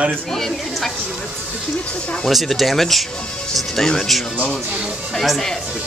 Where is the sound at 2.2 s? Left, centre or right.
Centre.